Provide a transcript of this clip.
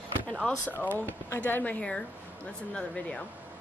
And also, I dyed my hair. That's another video.